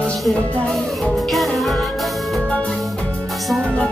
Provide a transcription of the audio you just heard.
していたいから。そんな。